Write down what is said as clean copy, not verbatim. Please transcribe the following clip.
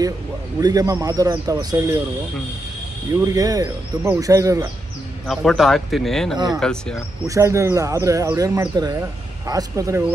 ಹುಲಿಗೆಮ್ಮ ಮಾದರ ಅಂತ ಹೊಸಳ್ಳಿಯವರು, ಇವ್ರಿಗೆ ತುಂಬ ಹುಷಾರಿರಲ್ಲ. ಆ ಫೋಟೋ ಹಾಕ್ತೀನಿ, ನನಗೆ ಕಳಿಸಿ. ಹುಷಾರಿರಲ್ಲ, ಆದರೆ ಅವ್ರು ಏನು ಮಾಡ್ತಾರೆ, ಆಸ್ಪತ್ರೆಗೆ.